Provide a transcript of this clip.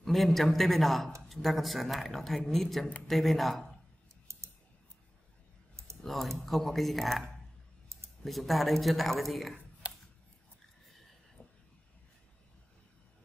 Main.tbn, chúng ta cần sửa lại nó thành list.tbn. Rồi, không có cái gì cả vì chúng ta ở đây chưa tạo cái gì cả.